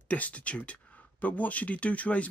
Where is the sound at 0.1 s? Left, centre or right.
Left.